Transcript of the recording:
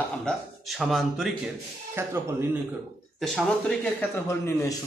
আমরা সামান্তরিকের ক্ষেত্রফল নির্ণয় করব। তো সামান্তরিকের ক্ষেত্রফল নির্ণয়ের।